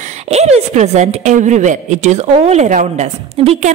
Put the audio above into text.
Air is present everywhere. It is all around us. We can